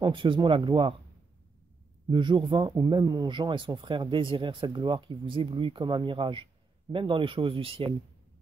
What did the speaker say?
Anxieusement la gloire. Le jour vint où même mon Jean et son frère désirèrent cette gloire qui vous éblouit comme un mirage, même dans les choses du ciel.